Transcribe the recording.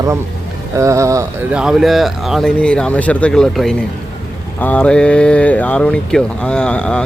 കാരണം രാവിലെ ആണ് ഇനി രാമേശ്വരത്തേക്കുള്ള ട്രെയിന്. 6 മണിക്കോ.